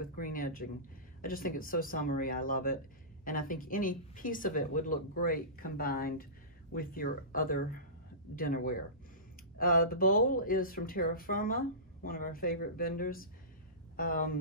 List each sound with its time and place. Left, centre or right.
0.1 s speech: left